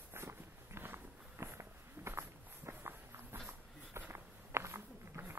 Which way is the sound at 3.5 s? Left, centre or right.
Right.